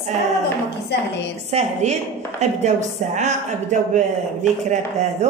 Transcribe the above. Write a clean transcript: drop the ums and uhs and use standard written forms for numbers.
هذوما كي ساهلين. ساهلين. ابداو الساعة، ابداو ب les crêpes هذو.